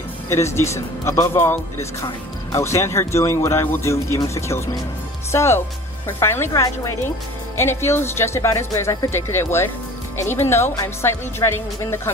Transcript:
It is decent. Above all, it is kind. I will stand here doing what I will do, even if it kills me. So, we're finally graduating, and it feels just about as weird as I predicted it would. And even though I'm slightly dreading leaving the